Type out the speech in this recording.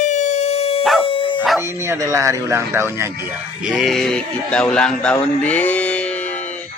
Hari ini adalah hari ulang tahunnya Gia. Yeay, kita ulang tahun di.